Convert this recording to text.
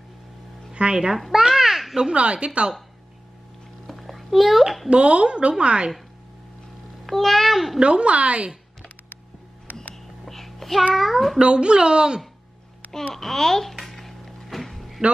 Hay đó. Ba. Đúng rồi, tiếp tục. Bốn. 4, đúng rồi. Năm. Đúng rồi. Sáu. Đúng luôn. Bảy.